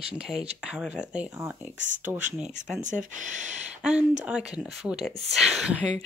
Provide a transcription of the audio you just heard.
Cage. However, they are extortionately expensive and I couldn't afford it. So